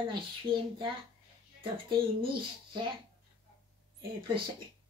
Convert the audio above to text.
Na święta to w tej misce.